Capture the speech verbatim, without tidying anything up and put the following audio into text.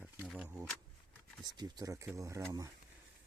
Так, на вагу десь півтора кілограма.